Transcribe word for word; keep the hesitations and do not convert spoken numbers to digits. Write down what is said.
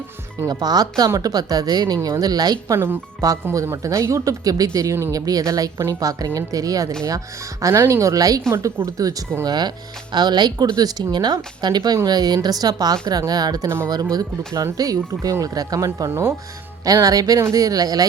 நீங்கள் பார்த்தா மட்டும் பத்தாது, நீங்கள் வந்து லைக் பண்ணும் பார்க்கும்போது மட்டும்தான் யூடியூப்க்கு எப்படி தெரியும் நீங்கள் எப்படி எதை லைக் பண்ணி பார்க்குறீங்கன்னு தெரியாது இல்லையா? அதனால் நீங்கள் ஒரு லைக் மட்டும் கொடுத்து வச்சுக்கோங்க. லைக் கொடுத்து வச்சிட்டிங்கன்னா கண்டிப்பாக இவங்க இன்ட்ரெஸ்ட்டாக பார்க்குறாங்க, அடுத்து நம்ம வரும்போது கொடுக்கலான்ட்டு யூடியூப்பே உங்களுக்கு ரெக்கமெண்ட் பண்ணும். ஏன்னா நிறைய பேர் வந்து லைக்.